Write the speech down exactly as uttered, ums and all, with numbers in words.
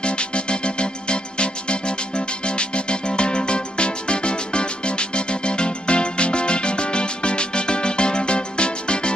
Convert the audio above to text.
(no speech)